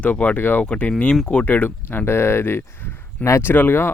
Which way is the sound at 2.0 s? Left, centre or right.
Left.